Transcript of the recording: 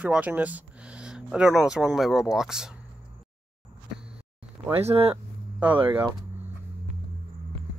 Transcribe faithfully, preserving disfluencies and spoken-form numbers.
If you're watching this, I don't know what's wrong with my Roblox. Why isn't it? Oh, there you go.